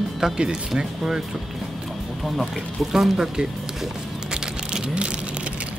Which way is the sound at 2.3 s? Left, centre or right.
Centre.